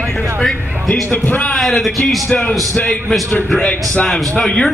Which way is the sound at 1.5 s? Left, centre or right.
Centre.